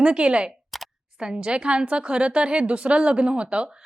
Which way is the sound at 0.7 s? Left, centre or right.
Centre.